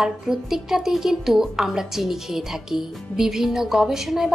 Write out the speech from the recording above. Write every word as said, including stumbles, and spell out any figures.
আর প্রত্যেকটাতেই কিন্তু আমরা চিনি খেয়ে থাকি। বিভিন্ন গবেষণায়।